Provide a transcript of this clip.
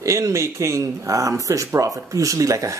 In making fish broth, it's usually like a